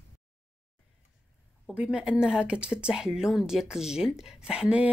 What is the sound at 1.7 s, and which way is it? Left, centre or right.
Speech, centre.